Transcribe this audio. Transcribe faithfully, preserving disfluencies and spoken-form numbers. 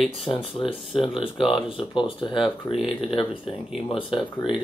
Senseless, sinless God is supposed to have created everything. He must have created.